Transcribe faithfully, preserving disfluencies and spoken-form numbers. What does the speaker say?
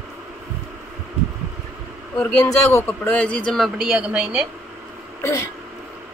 और गेंजा को कपड़ो है जी जमा बढ़िया के महीने।